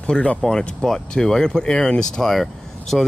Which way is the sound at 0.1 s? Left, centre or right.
Left.